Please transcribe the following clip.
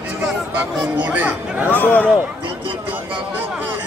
Bino Bakongole, tokotonga mboka.